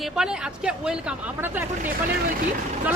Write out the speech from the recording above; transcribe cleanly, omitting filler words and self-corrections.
নেপালে আজকে welcome. আমরা তো এখন নেপালে রয়েছি। চলো।